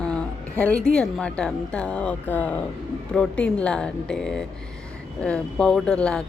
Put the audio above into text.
Healthy అనమాట. అంతా ఒక ప్రోటీన్లా అంటే పౌడర్ లాగా.